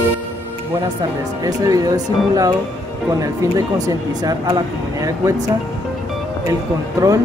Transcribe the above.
Buenas tardes, este video es simulado con el fin de concientizar a la comunidad de Güepsa el control.